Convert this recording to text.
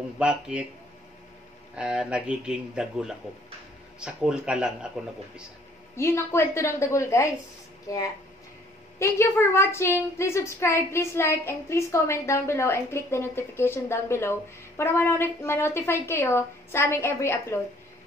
Kung bakit nagiging dagul ako. Sa Kulka lang ako nag-umpisa. Yun ang kwento ng Dagul, guys. Kaya, thank you for watching. Please subscribe, please like, and please comment down below and click the notification down below para ma-notified kayo sa aming every upload.